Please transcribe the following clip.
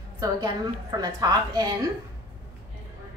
So again, from the top in.